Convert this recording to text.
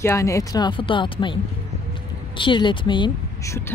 Yani etrafı dağıtmayın. Kirletmeyin. Şu